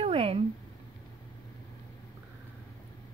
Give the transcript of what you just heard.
Doing?